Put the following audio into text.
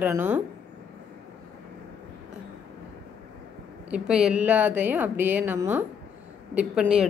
இப்போ எல்லாத்தையும் அப்படியே நம்ம டிப் பண்ணி.